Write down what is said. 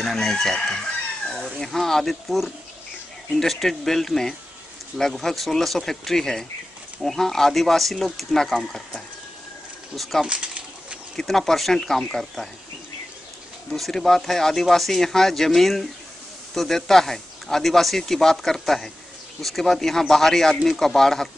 नहीं चाहते। और यहाँ आदित्यपुर इंडस्ट्री बेल्ट में लगभग 1600 फैक्ट्री है, वहाँ आदिवासी लोग कितना काम करता है, उसका कितना परसेंट काम करता है। दूसरी बात है, आदिवासी यहाँ ज़मीन तो देता है, आदिवासी की बात करता है, उसके बाद यहाँ बाहरी आदमी का बाढ़।